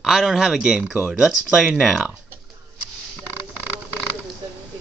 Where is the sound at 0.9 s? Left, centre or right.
Right.